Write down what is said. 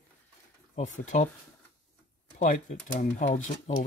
Off the top plate that holds all